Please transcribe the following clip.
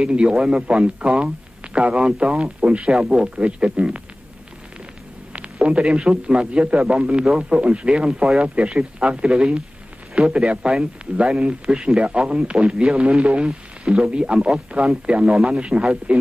Gegen die Räume von Caen, Carentan und Cherbourg richteten. Unter dem Schutz massierter Bombenwürfe und schweren Feuers der Schiffsartillerie führte der Feind seinen zwischen der Orne und Vire-Mündung sowie am Ostrand der normannischen Halbinsel.